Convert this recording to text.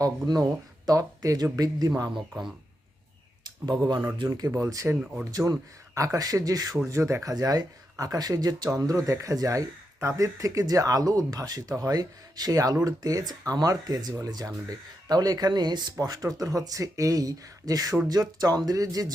অগ্ন তৎতেজ বৃদ্ধি মামকম। ভগবান অর্জুনকে বলছেন, অর্জুন, আকাশের যে সূর্য দেখা যায়, আকাশের যে চন্দ্র দেখা যায়, তাদের থেকে যে আলো উদ্ভাসিত হয় সেই আলোর তেজ আমার তেজ বলে জানবে। তাহলে এখানে স্পষ্টত হচ্ছে এই যে সূর্য চন্দ্রের যে